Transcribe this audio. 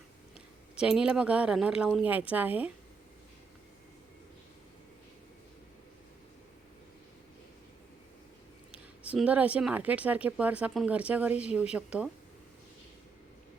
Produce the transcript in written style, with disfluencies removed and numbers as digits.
चैनीला बघा रनर लावून घ्यायचा आहे. सुंदर असे मार्केटसारखे पर्स आपण घरच्या घरी शिवू शकतो.